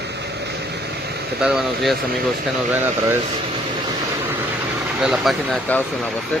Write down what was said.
¿Qué tal? Buenos días, amigos que nos ven a través de la página de Caos en la Huasteca.